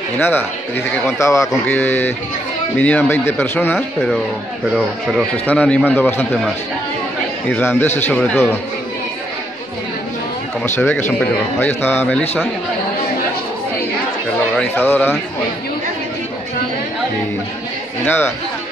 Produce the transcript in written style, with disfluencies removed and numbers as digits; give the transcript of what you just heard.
Y nada, dice que contaba con que vinieran 20 personas, pero se están animando bastante más. Irlandeses sobre todo. Como se ve que son pelirrojos. Ahí está Melissa, que es la organizadora. Y nada.